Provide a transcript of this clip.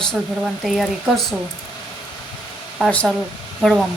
Parcel ભરવાની તૈયારી કરશું. પાર્સલ ભરવા.